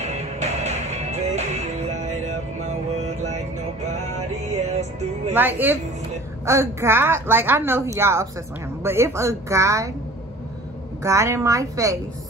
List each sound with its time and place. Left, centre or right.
0.0 s music: right
5.3 s a woman's voice: centre
11.0 s a woman's voice: centre